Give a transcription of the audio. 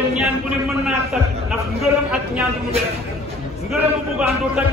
Ñaan bu ne mën naa tag, ndax ngërëm ak ñaan du benn. Ngërëmu Bougane du tag.